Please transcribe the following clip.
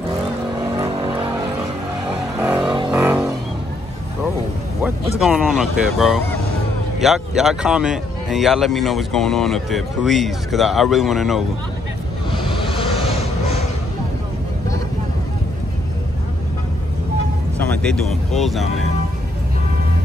Bro, what's going on up there, bro? Y'all comment and y'all let me know what's going on up there, please, because I really want to know. Sound like they doing pulls down there.